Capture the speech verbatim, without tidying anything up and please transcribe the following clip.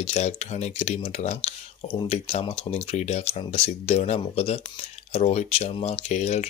ජයග්‍රහණය කිරීමට නම් ඔවුන්ට ඉතාමත් හොඳින් ක්‍රීඩා කරන්නට සිද්ධ වෙනවා. මොකද රෝහිත් ශර්මා, කේ එල්.